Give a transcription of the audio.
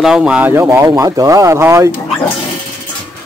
Đâu mà giả bộ mở cửa thôi.